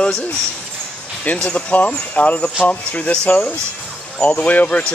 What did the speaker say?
Hoses into the pump, out of the pump through this hose, all the way over to